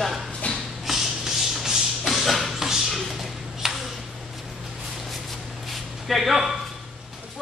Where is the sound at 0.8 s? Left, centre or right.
Centre.